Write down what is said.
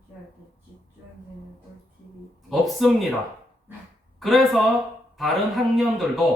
할 때 집중되는 꿀팁이 없습니다. 그래서 다른 학년들도.